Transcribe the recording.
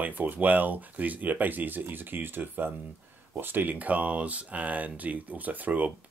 Waiting for as well, because he's, you know, basically he's accused of stealing cars, and he also threw a